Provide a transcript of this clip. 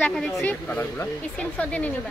দেখা দিচ্ছি, কালারগুলো স্ক্রিনশট দিয়ে নিয়ে নেবেন।